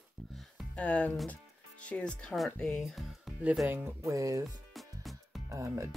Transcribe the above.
And she is currently living with